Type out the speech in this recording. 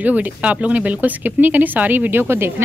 Video आप लोगों ने बिल्कुल स्किप नहीं करनी, सारी वीडियो को देखना।